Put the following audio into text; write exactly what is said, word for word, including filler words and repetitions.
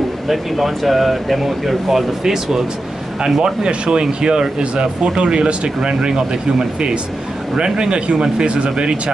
Let me launch a demo here called the FaceWorks. And what we are showing here is a photorealistic rendering of the human face. Rendering a human face is a very challenging.